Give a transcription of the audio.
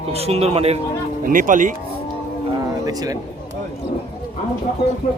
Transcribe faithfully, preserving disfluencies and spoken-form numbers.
খুব সুন্দর মানের নেপালি আহ, দেখছিলেন।